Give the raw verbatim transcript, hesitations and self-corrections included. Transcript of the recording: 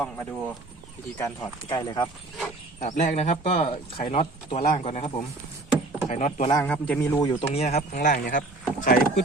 ต้องมาดูวิธีการถอดใกล้ๆเลยครับ อันดับแรกนะครับ ก็ไขน็อตตัวล่างก่อนนะครับ ผม ไขน็อตตัวล่างครับมันจะมีรูอยู่ตรงนี้นะครับ ข้างล่างเนี่ยครับไขปึ๊ด